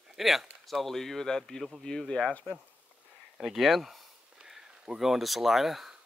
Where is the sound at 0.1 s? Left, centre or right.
Centre.